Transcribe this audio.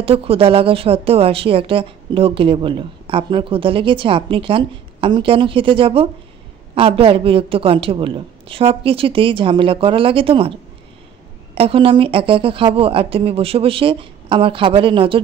এত ক্ষুধা লাগা সত্ত্বেও আরশি একটা ঢোক গিলে বলল, আপনার ক্ষুধা লেগেছে, আপনি খান, আমি কেন খেতে যাব? আবরার বিরক্ত কণ্ঠে বলল, সব কিছুতেই ঝামেলা করা লাগে তোমার। এখন আমি একা একা খাবো আর তুমি বসে বসে আমার খাবারের নজর।